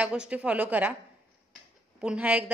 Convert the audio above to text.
गोष्टी फॉलो करा. पुन्हा एकदा.